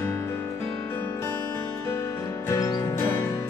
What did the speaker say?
(no speech)